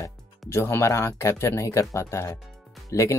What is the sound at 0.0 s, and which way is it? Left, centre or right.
Speech, left.